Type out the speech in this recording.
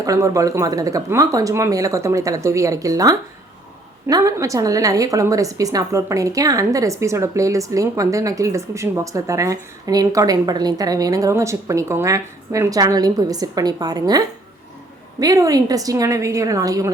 குழம்பு ஒரு பவுலுக்கு மாற்றினதுக்கப்புறமா கொஞ்சமாக மேலே கொத்தமல்லி தழை தூவி இறக்கிடலாம். நான் நம்ம சேனலில் நிறைய குழம்பு ரெசிபிஸ் நான் அப்லோட் பண்ணியிருக்கேன். அந்த ரெசிபிஸோட பிளேலிஸ்ட் லிங்க் வந்து நான் கீழே டிஸ்கிரிப்ஷன் பாக்ஸில் தரேன். அண்ட் என் கார்டு என் பட்டன்லையும் தரேன். வேணுங்கிறவங்க செக் பண்ணிக்கோங்க. வேணும் சேனல்லையும் போய் விசிட் பண்ணி பாருங்கள். வேறு ஒரு இன்ட்ரெஸ்டிங்கான வீடியோவில் நாளைக்கு உங்களை.